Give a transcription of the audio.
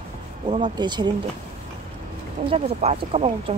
오르막길이 제일 힘들어. 손잡이에서 빠질까봐 걱정.